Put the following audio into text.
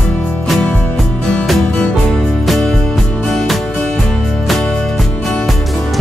(no speech)